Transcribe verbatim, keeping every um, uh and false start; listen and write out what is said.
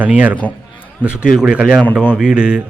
தனியாக இருக்கும். இந்த சுற்றி இருக்கக்கூடிய கல்யாண மண்டபம், வீடு.